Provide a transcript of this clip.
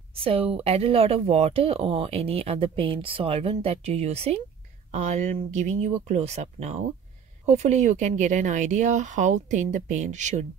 So add a lot of water or any other paint solvent that you're using. I'm giving you a close-up now. Hopefully you can get an idea how thin the paint should